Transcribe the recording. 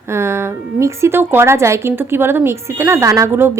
মিক্সিতেও করা যায়, কিন্তু কি বলতো, মিক্সিতে না দানাগুলো।